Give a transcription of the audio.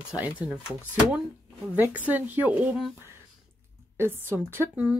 Zu einzelnen Funktionen wechseln. Hier oben ist zum Tippen.